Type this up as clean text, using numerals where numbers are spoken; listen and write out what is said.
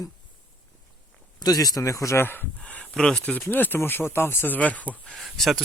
То, звісно, у них вже прирости зупинились, тому що там все зверху, вся.